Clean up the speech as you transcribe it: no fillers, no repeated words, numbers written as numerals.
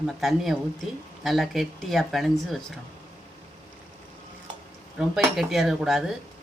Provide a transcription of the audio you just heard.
நம்ம தண்ணியை ஊற்றி நல்லா கெட்டியாக பிணைஞ்சு வச்சிடணும். ரொம்பவும் கெட்டியாக இருக்கக்கூடாது.